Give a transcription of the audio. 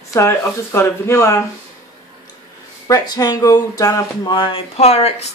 So I've just got a vanilla rectangle done up in my Pyrex.